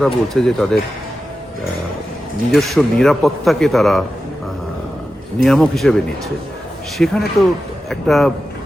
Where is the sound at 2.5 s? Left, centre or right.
Centre.